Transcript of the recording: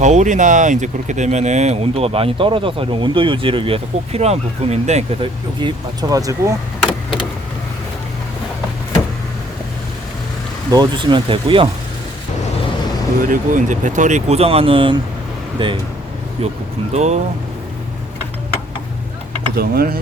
겨울이나 이제 그렇게 되면은 온도가 많이 떨어져서 이런 온도 유지를 위해서 꼭 필요한 부품인데, 그래서 여기 맞춰가지고 넣어주시면 되고요. 그리고 이제 배터리 고정하는 이 부품도 고정을.